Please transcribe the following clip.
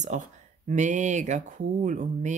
Auch mega cool und mega.